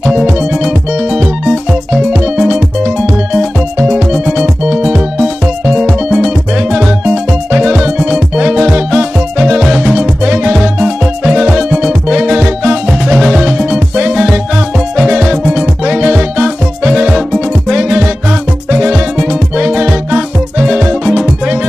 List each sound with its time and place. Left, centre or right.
0.0 s music: centre
3.9 s music: centre
9.6 s music: centre
9.9 s music: centre
13.1 s music: centre